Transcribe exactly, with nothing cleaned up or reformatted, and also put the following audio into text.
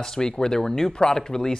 Last week where there were new product releases.